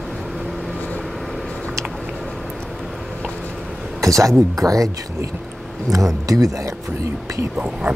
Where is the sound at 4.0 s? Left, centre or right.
Right.